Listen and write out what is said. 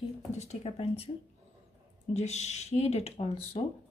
Okay, just take a pencil, just shade it also.